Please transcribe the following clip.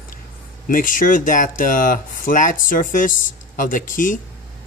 Make sure that the flat surface of the key